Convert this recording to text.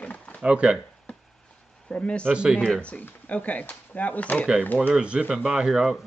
Okay. From Miss Let's see Nancy. Here. Okay, that was it. Okay, boy, they're zipping by here.